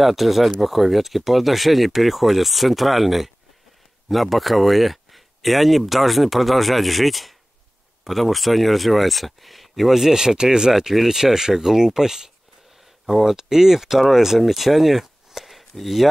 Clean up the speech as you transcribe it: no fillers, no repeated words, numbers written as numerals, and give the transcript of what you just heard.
Отрезать боковые ветки. Плодоношение переходит с центральной на боковые. И они должны продолжать жить, потому что они развиваются. И вот здесь отрезать величайшая глупость. Вот. И второе замечание. Я